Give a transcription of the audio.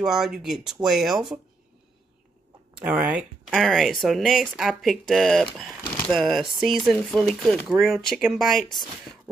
You all, you get 12. All right. So next I picked up the seasoned fully cooked grilled chicken bites.